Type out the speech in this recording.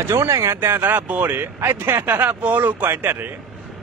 ကျွန်တော်နိုင်ငံတန်တာပေါ်တယ်အဲ့တန်တာပေါ်လို့ကြွိုင်တက်တယ်။